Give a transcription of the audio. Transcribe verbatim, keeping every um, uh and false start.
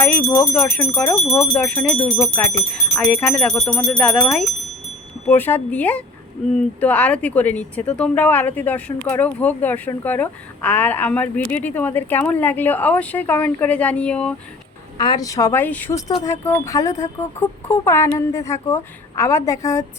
এই ভোগ দর্শন করো, ভোগ দর্শনে দুর্ভোগ কাটে। আর এখানে দেখো তোমাদের দাদাভাই প্রসাদ দিয়ে তো আরতি করে নিচ্ছে। তো তোমরাও আরতি দর্শন করো, ভোগ দর্শন করো। আর আমার ভিডিওটি তোমাদের কেমন লাগলো অবশ্যই কমেন্ট করে জানিও। আর সবাই সুস্থ থাকো, ভালো থাকো, খুব খুব আনন্দে থাকো। আবার দেখা হচ্ছে।